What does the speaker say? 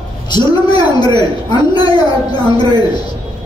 जुल्मे अंग्रेज, अन्याय अंग्रेज।